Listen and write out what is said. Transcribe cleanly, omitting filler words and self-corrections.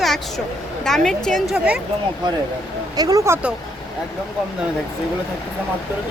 100। দামের চেঞ্জ হবে। একদম অফারের একদম। এগুলো কত? একদম কম দামে থাকছে, এগুলো থাকতেছে মাত্র।